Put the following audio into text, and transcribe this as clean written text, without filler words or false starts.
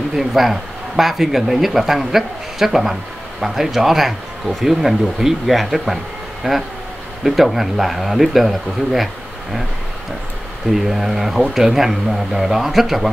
Phiên và ba phiên gần đây nhất là tăng rất rất là mạnh. Bạn thấy rõ ràng cổ phiếu ngành dầu khí ga rất mạnh. Đó. Đứng đầu ngành là leader là cổ phiếu ga. Đó. Thì hỗ trợ ngành đó rất là quan.